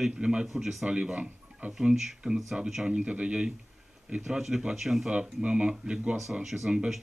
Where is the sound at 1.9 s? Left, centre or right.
Centre.